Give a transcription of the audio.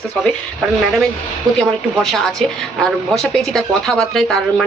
হবে, কারণ ম্যাডামের প্রতি আমার একটু ভরসা আছে। আর ভরসা পেয়েছি তার কথাবার্তায়, তার।